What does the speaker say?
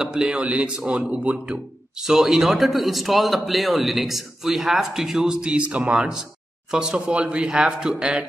The PlayOnLinux on Ubuntu. So in order to install the PlayOnLinux, we have to use these commands. First of all, we have to add